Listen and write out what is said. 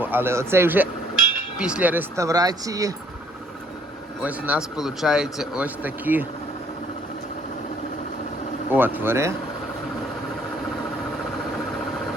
Але оцей вже після реставрації ось у нас виходить ось такі отвори.